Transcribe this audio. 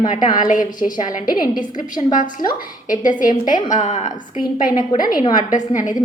మాట ఆలయ విశేషాలండి. నేను డిస్క్రిప్షన్ బాక్స్లో at the same time screen పైన కూడా నేను అడ్రస్ని అనేది